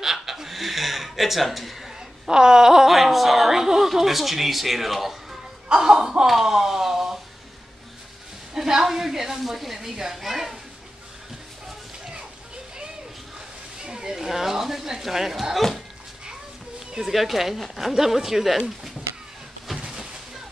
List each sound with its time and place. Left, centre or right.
0.0 s speech: centre
5.7 s speech: centre
6.2 s a sound: centre
8.5 s speech: centre
13.8 s speech: centre
17.0 s speech: centre
19.8 s a sound: centre